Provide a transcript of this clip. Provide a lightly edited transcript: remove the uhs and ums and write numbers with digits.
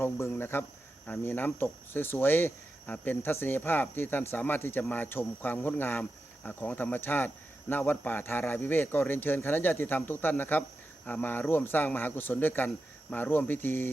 ลองบึงนะครับมีน้ำตกสวยๆเป็นทัศนียภาพที่ท่านสามารถที่จะมาชมความงดงามของธรรมชาติณวัดป่าธาราวิเวกก็เรียนเชิญคณะญาติธรรมทุกท่านนะครับมาร่วมสร้างมหากุศลด้วยกัน มาร่วมพิธี